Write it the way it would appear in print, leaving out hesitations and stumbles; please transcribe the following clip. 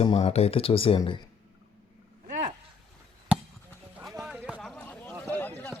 మా ఆట అయితే చూసేయండి.